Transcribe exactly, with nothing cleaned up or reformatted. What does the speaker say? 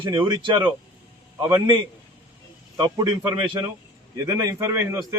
ఎవరిచ్చారో అవన్నీ తప్పుడు ఇన్ఫర్మేషను. ఏదైనా ఇన్ఫర్మేషన్ వస్తే.